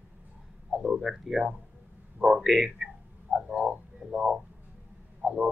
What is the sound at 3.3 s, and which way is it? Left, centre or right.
Frog, right.